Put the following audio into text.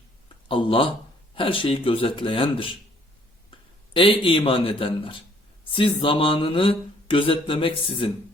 Allah her şeyi gözetleyendir. Ey iman edenler! Siz zamanını gözetlemeksizin.